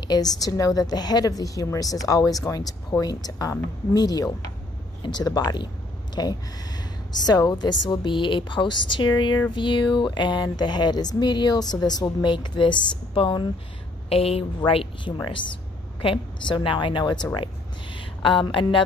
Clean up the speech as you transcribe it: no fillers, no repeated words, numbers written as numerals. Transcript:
Is to know that the head of the humerus is always going to point medial into the body, okay? So this will be a posterior view and the head is medial, so this will make this bone a right humerus, okay? So now I know it's a right. Another